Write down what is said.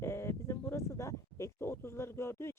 Bizim burası da eksi 30'ları gördüğü için.